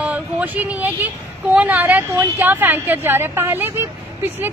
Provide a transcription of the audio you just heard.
होश ही नहीं है कि कौन आ रहा है, कौन क्या फेंक कर जा रहा है। पहले भी पिछले